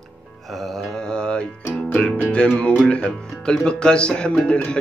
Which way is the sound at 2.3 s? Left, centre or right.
Centre.